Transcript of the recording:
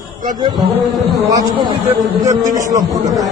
কাজের 5 কোটি 33 লক্ষ টাকা।